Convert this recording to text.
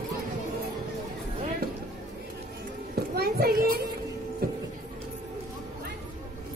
Once again.